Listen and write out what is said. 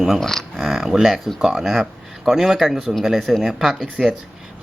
มากกว่าอาวุธแรกคือเกราะนะครับ เกราะนี้มากันกระสุนกันเลเซอร์นะครับภาค XS